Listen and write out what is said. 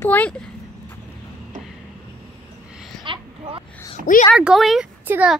Point. We are going to the